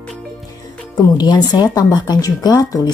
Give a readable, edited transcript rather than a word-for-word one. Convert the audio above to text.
Kemudian saya tambahkan juga